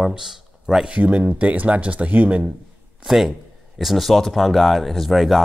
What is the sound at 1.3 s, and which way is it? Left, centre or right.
Speech, right.